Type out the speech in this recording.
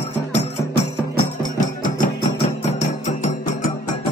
(no speech)